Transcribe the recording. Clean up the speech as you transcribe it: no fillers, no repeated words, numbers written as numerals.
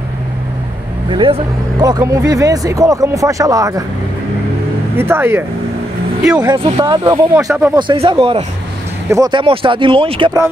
Beleza? Colocamos um Vivência e colocamos um faixa larga. E tá aí, ó. E o resultado eu vou mostrar pra vocês agora. Eu vou até mostrar de longe, que é pra